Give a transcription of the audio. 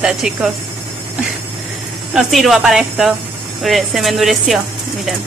Chicos. No sirvo para esto. Se me endureció, miren.